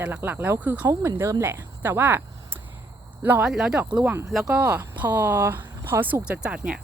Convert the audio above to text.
หลักๆ แล้วคือเขาเหมือนเดิมแหละ แต่ว่า ร้อนแล้วดอกร่วง แล้วก็พอสุกจัดๆเนี่ย